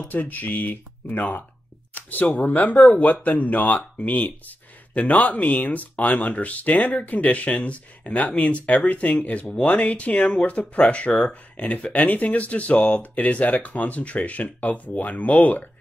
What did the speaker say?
G naught. So remember what the naught means. The naught means I'm under standard conditions, and that means everything is 1 atm worth of pressure, and if anything is dissolved, it is at a concentration of 1 molar.